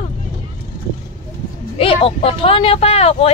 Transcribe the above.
এই অথনিৰ পৰা।